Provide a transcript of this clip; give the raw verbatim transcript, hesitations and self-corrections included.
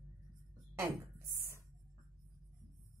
angles.